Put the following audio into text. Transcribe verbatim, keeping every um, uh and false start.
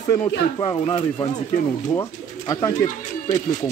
Fait notre part, on a revendiqué nos droits en tant que peuple.